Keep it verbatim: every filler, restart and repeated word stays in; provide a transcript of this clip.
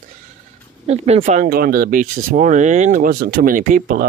It's been fun going to the beach this morning. There wasn't too many people.